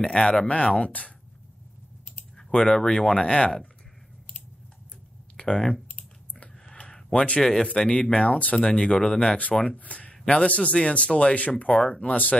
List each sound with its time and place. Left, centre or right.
0.0 s speech: centre
2.3 s speech: centre
3.2 s speech: left
5.4 s speech: centre
6.6 s a sound: left
7.2 s speech: left
8.3 s speech: left
8.5 s speech: left
9.8 s speech: left
10.2 s a man's voice: left